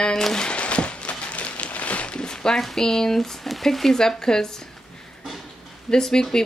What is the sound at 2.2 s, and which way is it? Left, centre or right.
Zipper, centre.